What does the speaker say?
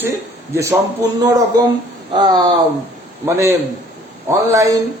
যে সম্পূর্ণ রকম মানে অনলাইন।